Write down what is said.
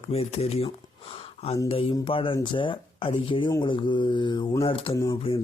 தெரியும். அந்த இம்பார்ட்டன்ஸை அடிக்கடி உங்களுக்கு உணர்த்தணும் அப்படின்னு.